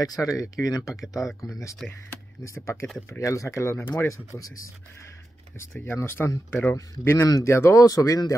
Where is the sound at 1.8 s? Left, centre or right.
Centre.